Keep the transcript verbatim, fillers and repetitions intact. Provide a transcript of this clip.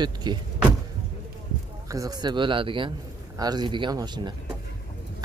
Cho'tki. Qiziqsa bo'ladigan, arziydigan mashina.